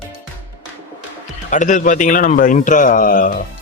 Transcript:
அடுத்தது பார்த்தீங்கன்னா நம்ம இன்ட்ரா.